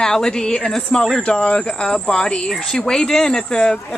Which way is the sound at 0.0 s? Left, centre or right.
Centre.